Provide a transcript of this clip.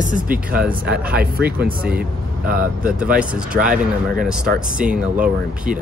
This is because at high frequency, the devices driving them are going to start seeing a lower impedance.